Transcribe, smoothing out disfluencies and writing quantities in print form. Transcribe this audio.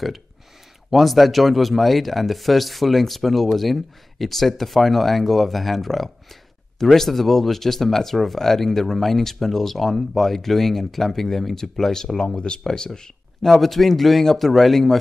Good. Once that joint was made and the first full-length spindle was in, it set the final angle of the handrail. The rest of the build was just a matter of adding the remaining spindles on by gluing and clamping them into place along with the spacers. Now, between gluing up the railing, my